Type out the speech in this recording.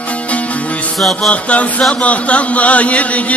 Sabahtan sabahtan da yedi.